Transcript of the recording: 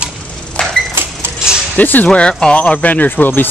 This is where all our vendors will be